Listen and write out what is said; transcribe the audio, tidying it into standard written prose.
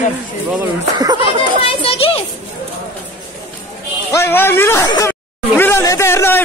ओइ ओइ मिलन मिलन यता हेर्न।